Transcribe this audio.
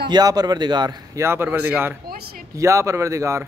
या परवरदिगार, या परवरदिगार, या परवरदिगार।